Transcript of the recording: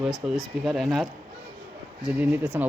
Voice call speaker NR. যদি নিতে চান।